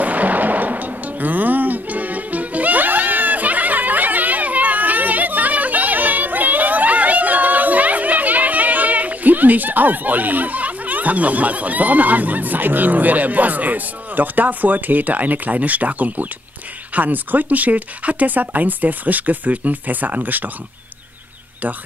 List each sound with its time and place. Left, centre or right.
0.0 s music: right
16.9 s speech: right